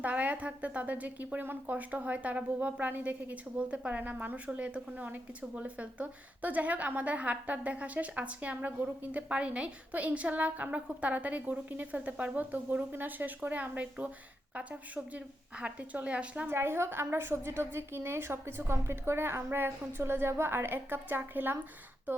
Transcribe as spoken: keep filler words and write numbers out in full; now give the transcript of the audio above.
দাঁড়ায়া থাকতে তাদের যে কি পরিমাণ কষ্ট হয়, তারা বোবা প্রাণী দেখে কিছু বলতে পারে না, মানুষ হলে এতক্ষণে অনেক কিছু বলে ফেলতো। তো যাই হোক, আমাদের হাটটার দেখা শেষ। আজকে আমরা গরু কিনতে পারি নাই, তো ইনশাল্লাহ আমরা খুব তাড়াতাড়ি গরু কিনে ফেলতে পারবো। তো গরু কেনা শেষ করে আমরা একটু কাঁচা সবজির হাটে চলে আসলাম। যাই হোক, আমরা সবজি টবজি কিনে সব কিছু কমপ্লিট করে আমরা এখন চলে যাব। আর এক কাপ চা খেলাম। তো।